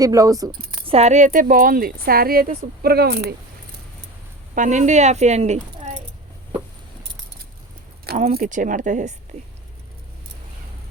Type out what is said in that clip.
ఇది బ్లౌజు. శారీ అయితే బాగుంది, శారీ అయితే సూపర్గా ఉంది. 1250 అండి. అమ్మమ్మకి ఇచ్చే, మడత చేస్తుంది.